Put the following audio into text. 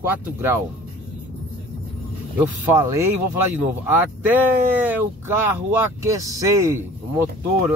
4 graus. Eu falei e vou falar de novo. Até o carro aquecer, o motor.